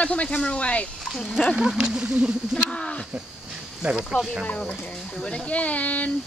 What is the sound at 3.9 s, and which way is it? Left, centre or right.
Speech, centre.